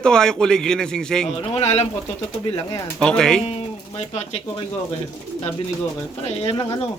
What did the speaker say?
Ito ha, yung kulay green ng singsing. Oh, nung una alam ko, tututubi lang yan. Pero nung may pa-check ko kay Goke, sabi ni Goke, pare, yan ang ano,